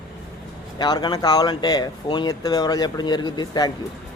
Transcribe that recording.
ఎవరికైనా కావాలంటే ఫోన్ చేస్తే వివరాలు చెప్పడం జరుగుద్ది. Thank you.